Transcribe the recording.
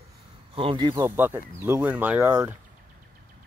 Home Depot bucket blew in my yard.